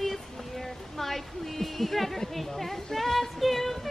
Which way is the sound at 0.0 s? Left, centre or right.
Centre.